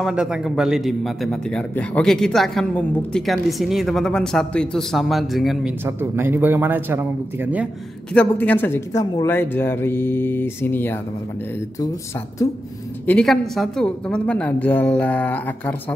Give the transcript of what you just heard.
Selamat datang kembali di Matematika Arfiah. Oke, kita akan membuktikan di sini teman-teman, 1 itu sama dengan min 1. Nah, ini bagaimana cara membuktikannya? Kita buktikan saja. Kita mulai dari sini ya teman-teman, yaitu 1. Ini kan 1 teman-teman adalah akar 1.